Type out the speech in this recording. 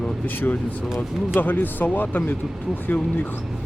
Ще один салат. Ну, взагалі з салатами тут трохи у них.